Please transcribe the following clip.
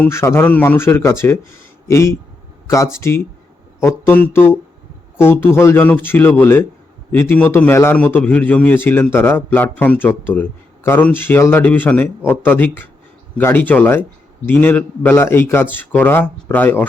সাধারণ মানুষের কাছে এই কাজটি অত্যন্ত কৌতূহলজনক ছিল বলে রীতিমতো মেলার মতো ভিড় জমিয়েছিলেন তারা প্ল্যাটফর্ম চত্বরে। কারণ শিয়ালদা ডিভিশনে অত্যাধিক গাড়ি চলায় দিনের বেলা এই কাজ করা প্রায়।